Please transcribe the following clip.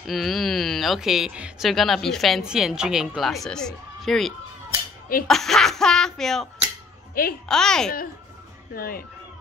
Okay. So you're gonna be fancy and drink in glasses. Here it. Eh. Fail. Eh. Oi! No.